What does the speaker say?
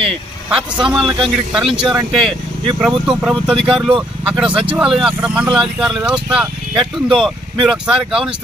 పాత సామాన్ల అంగడికి తరలించారంటే ఈ ప్రభుత్వం, ప్రభుత్వ అధికారులు, అక్కడ సచివాలయం, అక్కడ మండల అధికారుల వ్యవస్థ ఎట్టుందో మీరు ఒకసారి గమనిస్తే.